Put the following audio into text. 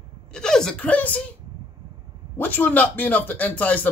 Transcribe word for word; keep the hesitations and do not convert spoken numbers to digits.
You guys are crazy. Which will not be enough to entice the